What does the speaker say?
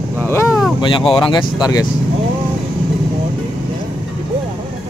Wah, banyak orang guys, ntar guys.